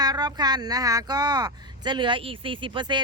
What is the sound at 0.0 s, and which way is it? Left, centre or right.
Speech, centre.